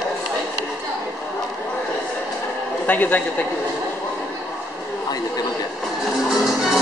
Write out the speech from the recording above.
Thank you, thank you, thank you. In the table there.